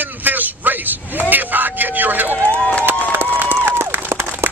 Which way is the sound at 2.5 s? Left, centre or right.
Left.